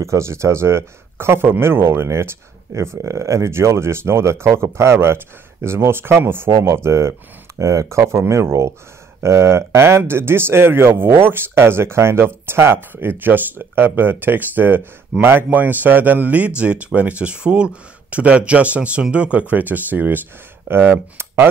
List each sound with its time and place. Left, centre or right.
0.0 s a man's voice: right